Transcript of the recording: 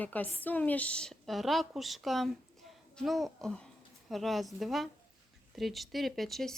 Якась суміш, ракушка. Ну, раз, два, три, чотири, п'ять, шість.